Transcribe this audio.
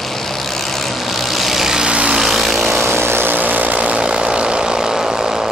(no speech)